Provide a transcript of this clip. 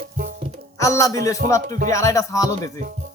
আল্লাহ দিলে সোনার টুকরি আড়াইটা সাওয়ালও দিয়েছে।